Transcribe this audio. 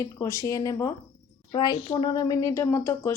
কষিয়ে নেব। প্রায় 15 মিনিটের মতো।